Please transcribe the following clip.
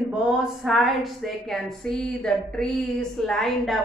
Both sides they can see the trees lined up.